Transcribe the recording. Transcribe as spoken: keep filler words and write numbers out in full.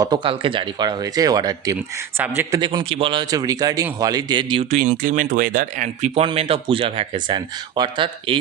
গতকালকে জারি করা হয়েছে এই অর্ডারটি। সাবজেক্টে দেখুন কি বলা হয়েছে, regarding holiday due to inclement weather and preponement of Puja vacation। অর্থাৎ এই।